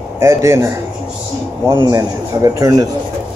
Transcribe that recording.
At dinner. 1 minute. I gotta turn this.